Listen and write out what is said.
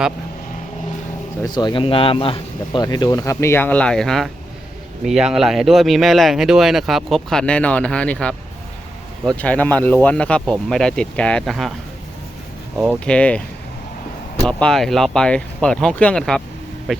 ครับ สวยๆงามๆอ่ะเดี๋ยวเปิดให้ดูนะครับ นี่ยางอะไหล่นะฮะ มียางอะไหล่ให้ด้วยมีแม่แรงให้ด้วยนะครับ ครบคันแน่นอนนะฮะนี่ครับ รถใช้น้ำมันล้วนนะครับ ผมไม่ได้ติดแก๊สนะฮะ โอเค ต่อไปเราไปเปิดห้องเครื่องกันครับ ไป